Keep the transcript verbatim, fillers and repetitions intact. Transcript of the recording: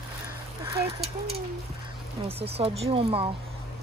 Essa só tem uma. Essa é só de uma, ó.